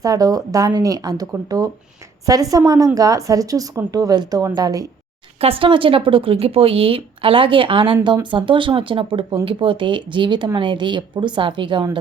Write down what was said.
ఇస్తాడో దానిని అందుకుంటూ సరిసమానంగా సరిచూసుకుంటూ వెళ్తూ ఉండాలి. కష్టం వచ్చినప్పుడు కృంగిపోయి, అలాగే ఆనందం సంతోషం వచ్చినప్పుడు పొంగిపోతే జీవితం అనేది ఎప్పుడూ సాఫీగా ఉండదు.